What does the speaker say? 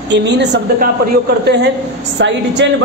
Amine शब्द का प्रयोग करते हैं। Side chain.